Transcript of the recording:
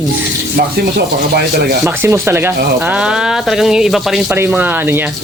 Maximus oh, pakabayo talaga. Maximus talaga. Oo, Ah, talagang yung iba pa rin pala yung mga ano niya.